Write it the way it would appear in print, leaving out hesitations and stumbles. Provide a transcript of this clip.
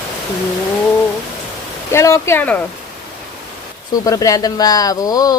അയ്യോ, ഇയാൾ ഓക്കെ ആണോ? സൂപ്പർ ഭ്രാന്തൻ വാവോ.